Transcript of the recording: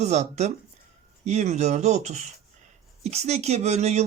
Attım. 24'e 30. İkisi de 2'ye bölünüyor.